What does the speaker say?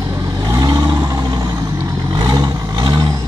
(no speech)